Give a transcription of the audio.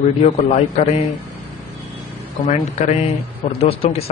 Video को like करें, comment करें और दोस्तों के साथ।